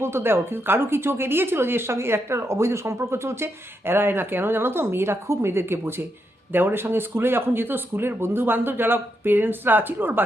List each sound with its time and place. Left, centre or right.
0.0 s a woman's voice: right